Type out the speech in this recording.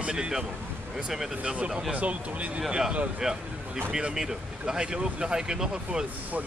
Met de devil. We zijn met de devil daar. Zo toch niet? Ja, die piramide. Daar ga ik je nog een voor.